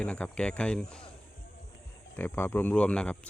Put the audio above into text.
นะครับ แก้ไข แต่ภาพรวมๆ นะครับ